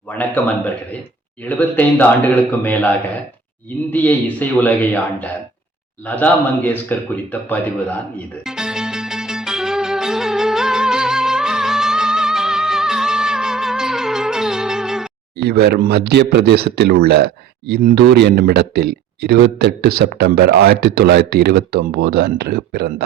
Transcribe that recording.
வணக்கம் அன்பர்களே. 75 ஆண்டுகளுக்கு மேலாக இந்திய இசை உலகை ஆண்ட லதா மங்கேஷ்கர் குறித்த பதிவுதான் இது. இவர் மத்திய பிரதேசத்தில் உள்ள இந்தூர் என்னுமிடத்தில் 28 செப்டம்பர் 1929 அன்று பிறந்தார்.